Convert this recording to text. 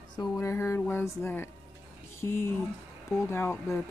So what I heard was that he pulled out the